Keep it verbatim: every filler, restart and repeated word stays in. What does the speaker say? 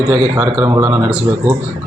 ರೀತಿಯಾಗಿ ಕಾರ್ಯಕ್ರಮಗಳನ್ನು ನಡೆಸಬೇಕು.